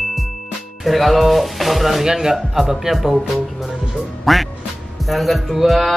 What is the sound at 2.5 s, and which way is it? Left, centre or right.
Speech, centre.